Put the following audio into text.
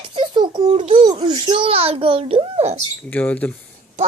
Hepsi sokurdu. Üşüyorlar, gördün mü? Gördüm.